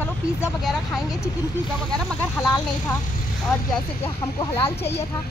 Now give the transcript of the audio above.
चलो पिज़्ज़ा वगैरह खाएंगे, चिकन पिज़्ज़ा वगैरह, मगर हलाल नहीं था और जैसे कि हमको हलाल चाहिए था।